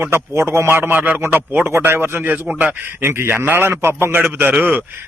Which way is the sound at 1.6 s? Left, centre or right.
Right.